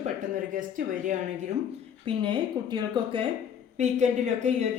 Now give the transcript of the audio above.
പെട്ടെന്നൊരു ഗസ്റ്റ് വരികയാണെങ്കിലും പിന്നെ കുട്ടികൾക്കൊക്കെ വീക്കെൻഡിലൊക്കെ ഈ ഒരു